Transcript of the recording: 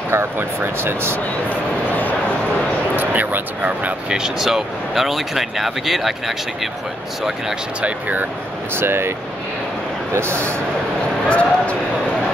PowerPoint, for instance, and it runs a PowerPoint application. So not only can I navigate, I can actually input. So I can actually type here and say, this is.